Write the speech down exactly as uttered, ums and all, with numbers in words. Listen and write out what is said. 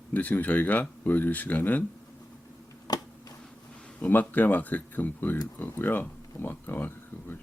근데 지금 저희가 보여줄 시간은 음악에 맞게끔 보여줄 거고요. 음악에 맞게끔 보여줄.